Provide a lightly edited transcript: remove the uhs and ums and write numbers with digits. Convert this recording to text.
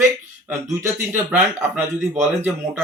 দুইটা তিনটা ব্র্যান্ড আপনারা যদি বলেন যে মোটা।